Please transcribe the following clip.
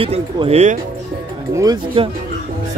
Tem que correr, a música.